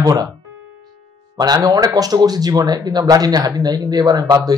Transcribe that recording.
না। মানে আমি অনেক কষ্ট করছি জীবনে, কিন্তু আমি লাঠি নিয়ে হাঁটি নাই, কিন্তু এবার আমি বাধ্য।